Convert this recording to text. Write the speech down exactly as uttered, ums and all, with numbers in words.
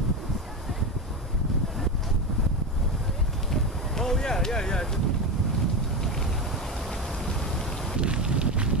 Oh yeah, yeah, yeah.